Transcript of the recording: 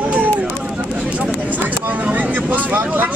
Das nächste Mal mit dem Linienbus fahren.